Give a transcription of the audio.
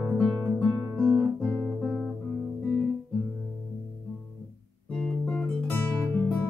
(no speech)